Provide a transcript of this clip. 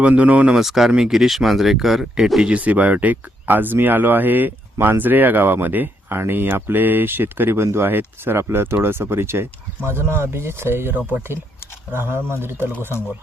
बंधूंनो नमस्कार, मी Girish Manjrekar, ATGC biotech. आज मी आलो आहे मांजरे या गावामध्ये आणि आपले शेतकरी बंधू आहेत. सर, आपलं थोडंसं परिचय. माझं नाव अभिजित सयाजीराव पाटील, राहणार मांजरी, तालुका सांगोला.